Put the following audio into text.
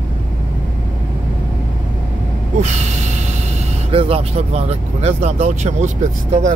Uf, ne znam šta bi vam rekao, ne znam da li ćemo uspjeti istovariti.